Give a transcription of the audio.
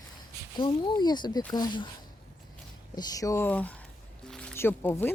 Тому я собі кажу, що повинно.